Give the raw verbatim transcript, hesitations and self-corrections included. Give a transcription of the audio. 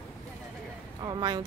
O, mają.